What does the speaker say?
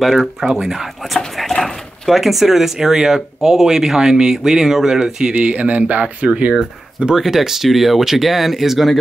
Better? Probably not. Let's move that down. So I consider this area all the way behind me, leading over there to the TV, and then back through here, the Brickitect Studio, which again is going to